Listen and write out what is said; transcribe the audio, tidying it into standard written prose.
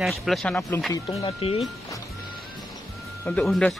Yang sebelah sana belum dihitung tadi. Untuk Honda.